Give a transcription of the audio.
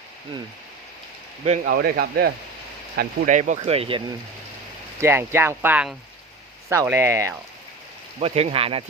เบิ่งเอาเด้อครับเด้อ คันผู้ใดบ่เคยเห็น แจ้งจ่างป่าง เช้าแล้ว บ่ถึง 5 นาที